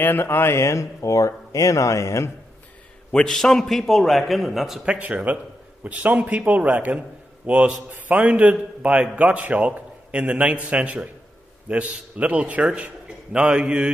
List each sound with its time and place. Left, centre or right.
0.0 s speech: left
3.1 s a man's voice: centre
4.8 s a man's voice: right